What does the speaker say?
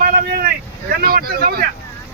वेळ नाही, त्यांना वाटतं जाऊ द्या.